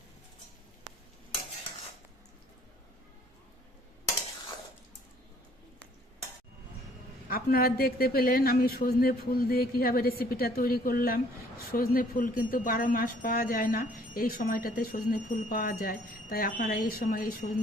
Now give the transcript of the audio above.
আপনারা দেখতে পেলেন আমি সজনে ফুল দিয়ে কীভাবে রেসিপিটা তৈরি করলাম। সজনে ফুল কিন্তু 12 মাস পাওয়া যায় না, এই সময়টাতে সজনে ফুল পাওয়া যায়। তাই আপনারা এই সময় এই সজনে